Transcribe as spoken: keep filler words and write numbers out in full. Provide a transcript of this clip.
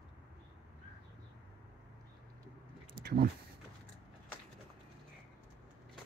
Come on.